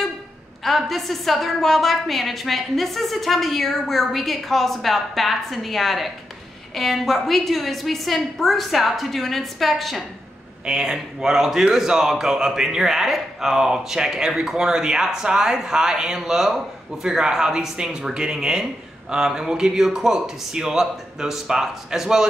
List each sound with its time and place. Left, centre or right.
0.7 s a woman's voice: centre
10.6 s a man's voice: centre